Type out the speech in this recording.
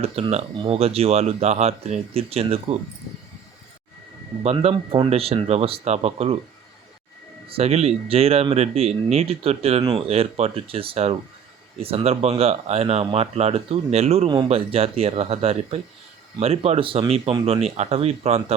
మూగజీవాలు దాహార్తిని తీర్చేందుకు బంధం ఫౌండేషన్ వ్యవస్థాపకులు సగిలి జయరామిరెడ్డి నీటి తొట్టెలను ఏర్పాటు చేశారు. ఈ సందర్భంగా ఆయన మాట్లాడుతూ నెల్లూరు ముంబై జాతీయ రహదారిపై మర్రిపాడు సమీపంలోని అటవీ ప్రాంతం.